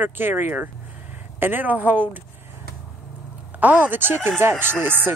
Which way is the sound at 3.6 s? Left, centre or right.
Right.